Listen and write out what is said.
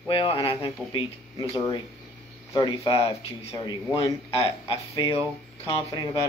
Well, and I think we'll beat Missouri 35-31. I feel confident about